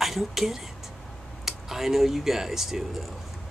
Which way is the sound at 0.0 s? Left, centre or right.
Centre.